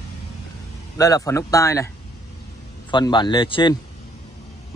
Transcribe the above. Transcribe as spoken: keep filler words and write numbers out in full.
Đây là phần ốc tai này, phần bản lề trên.